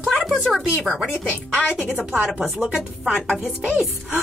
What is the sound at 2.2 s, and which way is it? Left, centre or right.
Speech, right.